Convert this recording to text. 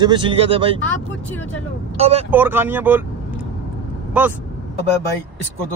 ये भी छिलके दे भाई। आप खुद छीलो चलो। अबे और खानी है बोल बस। अबे भाई इसको तो।